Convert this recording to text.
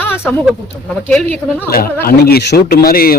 சமூக குற்றம். நம்ம கேள்வி கேட்கணும்னா அன்னைக்கு ஷூட் மாதிரி.